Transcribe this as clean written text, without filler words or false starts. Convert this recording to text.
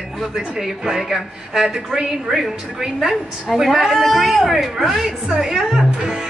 Lovely to hear you play again. The Green Room to the Green Note. We met in the green room, right? So, yeah.